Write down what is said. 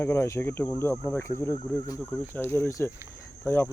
করা হয়। সেক্ষেত্রে বন্ধু আপনারা খেজুরের গুড়ের কিন্তু খুবই চাহিদা রয়েছে, তাই।